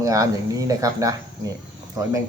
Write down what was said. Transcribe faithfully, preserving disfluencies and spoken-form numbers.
งามๆอย่างนี้นะครับนะนี่หอยแมง